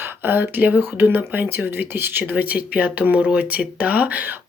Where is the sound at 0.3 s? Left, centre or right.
Right.